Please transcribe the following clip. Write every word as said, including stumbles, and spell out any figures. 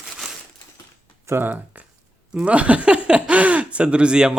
Так. Ну, це, друзі, я.